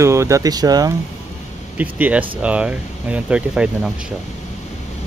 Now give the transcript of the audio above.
So, dati siyang 50 SR, ngayon 35 na lang siya.